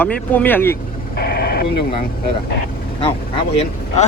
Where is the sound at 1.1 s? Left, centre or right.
Left.